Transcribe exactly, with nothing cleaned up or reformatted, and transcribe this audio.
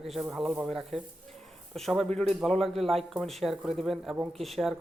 হিসাবে হালালভাবে রাখে। তো সবাই ভিডিওটি ভালো লাগলে like, comment, share করে দেবেন এবং কি শেয়ার।